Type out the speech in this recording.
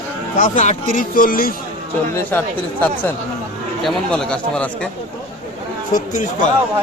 438, 40। 40, 38 চাচ্ছেন। কেমন বলে কাস্টমার আজকে? 36 কয়।